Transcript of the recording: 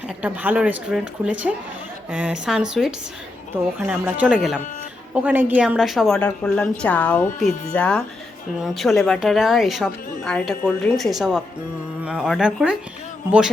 একটা ভালো রেস্টুরেন্ট খুলেছে, সান সুইটস। তো ওখানে আমরা চলে গেলাম। ওখানে গিয়ে আমরা সব অর্ডার করলাম, চাউ, পিৎজা, ছোলে বাটারা এসব, আর একটা কোল্ড ড্রিঙ্কস, এসব অর্ডার করে বসে।